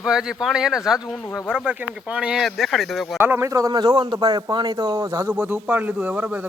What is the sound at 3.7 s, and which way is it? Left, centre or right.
A man's voice, right.